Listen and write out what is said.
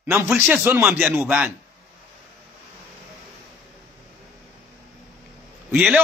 Namvulishe zo nimwambiani upvani. Uyelewa?